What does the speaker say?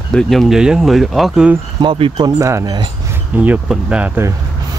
ដូចខ្ញុំនិយាយហ្នឹងលុយទាំងអស់គឺមកពីពន្ធដារនេះយើងយកពន្ធដារទៅ។